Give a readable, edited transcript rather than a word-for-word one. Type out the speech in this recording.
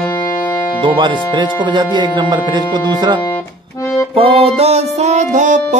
दो बार इस फ्रेज को बजा दिया, एक नंबर फ्रेज को दूसरा। प ध सा ध प।